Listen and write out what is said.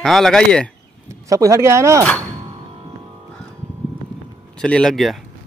हाँ लगाइए, सब कुछ हट गया है ना? चलिए लग गया।